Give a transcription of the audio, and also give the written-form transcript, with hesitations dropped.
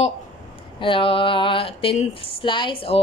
Thin slice o.